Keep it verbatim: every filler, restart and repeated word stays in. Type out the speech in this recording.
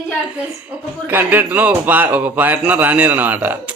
ఒక కంటెంట్ను ఒక పా ఒక పార్ట్నర్ రానిరు అనమాట.